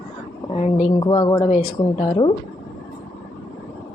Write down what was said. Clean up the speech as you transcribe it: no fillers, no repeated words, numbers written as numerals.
And ఇంగువ కూడా వేసుకుంటారు.